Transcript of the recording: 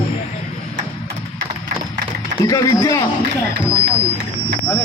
ఇక విద్య.